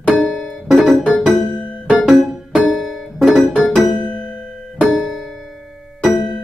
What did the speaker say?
(no speech)